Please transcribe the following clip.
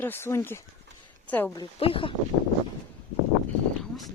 Красуньки. Це обліпиха. Ось.